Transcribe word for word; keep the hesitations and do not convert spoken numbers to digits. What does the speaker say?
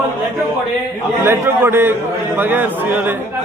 Letter ಕೊಡಿ, ಬಗೆಹರಿಸಿ ಹೇಳಿ.